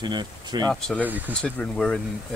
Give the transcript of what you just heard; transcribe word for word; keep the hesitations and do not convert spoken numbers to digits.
In a tree. Absolutely, considering we're in.